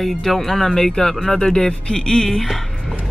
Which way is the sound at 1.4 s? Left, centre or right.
Centre.